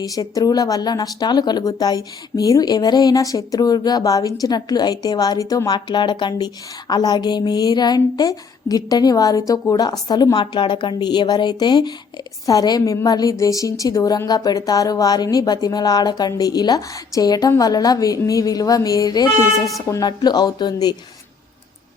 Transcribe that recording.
శత్రువుల వల్ల నష్టాలు కలుగుతాయి. మీరు ఎవరైనా శత్రువుగా భావించినట్లు అయితే వారితో మాట్లాడకండి. అలాగే మీరంటే గిట్టని వారితో కూడా అస్సలు మాట్లాడకండి. ఎవరైతే సరే మిమ్మల్ని ద్వేషించి దూరంగా పెడతారో వారిని బతిమలాడకండి. ఇలా చేయటం వలన మీ విలువ మీరే తీసేసుకున్నట్లు అవుతుంది.